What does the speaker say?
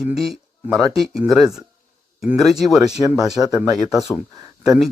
हिंदी, मराठी, इंग्रजी व रशियन भाषा त्यांना येत असून त्यांनी.